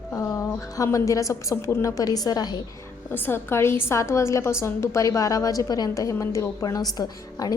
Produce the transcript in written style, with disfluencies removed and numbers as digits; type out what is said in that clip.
हा मंदिराचा संपूर्ण परिसर आहे. सकाळी 7 वाजल्यापासून दुपारी 12 वाजेपर्यंत हे मंदिर ओपन असतं आणि.